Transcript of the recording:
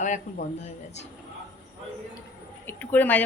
আবার এখন বন্ধ হয়ে গেছে। একটু করে মাঝে।